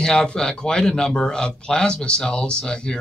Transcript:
Have quite a number of plasma cells here.